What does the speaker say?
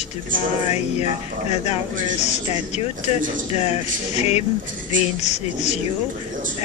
By our statute, the FIM wins it's you.